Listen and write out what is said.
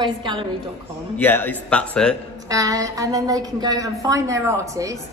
Gallery.com. Yeah, that's it. And then they can go and find their artist.